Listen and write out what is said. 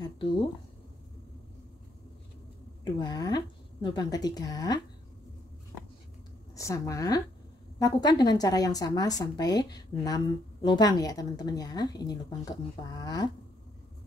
1, 2, lubang ketiga sama. Lakukan dengan cara yang sama sampai 6 lubang ya teman-teman ya. Ini lubang keempat.